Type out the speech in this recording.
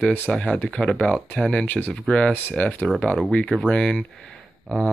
This I had to cut about 10 inches of grass after about a week of rain.